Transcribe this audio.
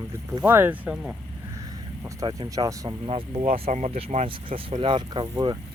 Відбувається. Ну, останнім часом у нас була сама дешманська солярка в.